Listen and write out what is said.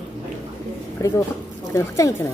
그리고 확장이 되나요?